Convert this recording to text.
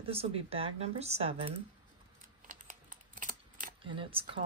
This will be bag number 7, and it's called